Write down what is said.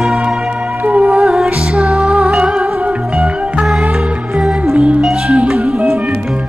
多少爱的凝聚。